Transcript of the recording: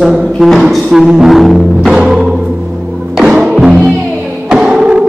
Can.